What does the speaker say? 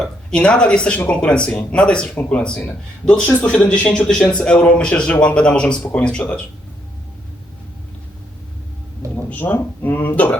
I nadal jesteśmy konkurencyjni. Nadal jesteśmy konkurencyjni. Do 370 tysięcy euro myślę, że OneBeda możemy spokojnie sprzedać. Dobrze. Dobra.